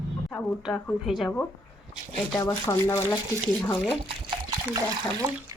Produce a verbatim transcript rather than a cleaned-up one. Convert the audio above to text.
সাবুটা এখন ভেজাবো, এটা আবার সন্ধ্যাবেলা টিফিন হবে, দেখাবো।